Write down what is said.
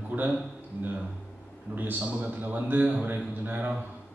கூட இந்த என்னுடைய சமூகத்தில் வந்து அவரை கொஞ்ச நேரம்.